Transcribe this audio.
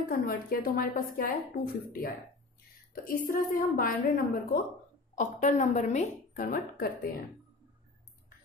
Convert किया तो हमारे पास क्या आया, 250 आया। तो इस तरह से हम बाइनरी नंबर को ऑक्टल नंबर में कन्वर्ट करते हैं।